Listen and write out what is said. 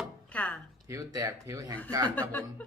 ค่ะ ผิวแตกผิวแห้งกร้านครับผม